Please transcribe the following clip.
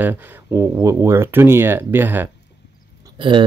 واعتني بها.